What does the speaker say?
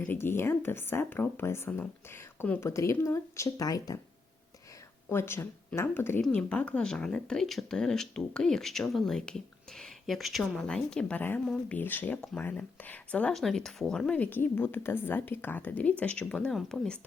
Інгредієнти, все прописано. Кому потрібно, читайте. Отже, нам потрібні баклажани 3-4 штуки, якщо великі. Якщо маленькі, беремо більше, як у мене. Залежно від форми, в якій будете запікати. Дивіться, щоб вони вам помістилися.